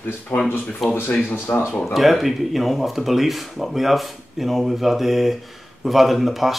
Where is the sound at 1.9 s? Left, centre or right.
Centre.